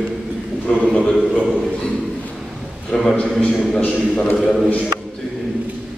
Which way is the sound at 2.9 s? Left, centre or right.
Centre.